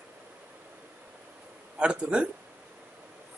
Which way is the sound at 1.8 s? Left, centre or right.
Centre.